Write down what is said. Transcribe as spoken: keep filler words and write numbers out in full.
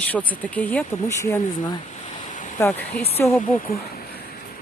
Що це таке є, тому що я не знаю. Так, і з цього боку.